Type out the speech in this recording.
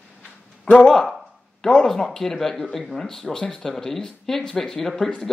Grow up. God does not care about your ignorance, your sensitivities. He expects you to preach the